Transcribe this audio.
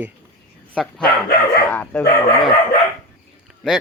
ซักผ้าให้สะอาดเด้อพี่น้องเด้อ และ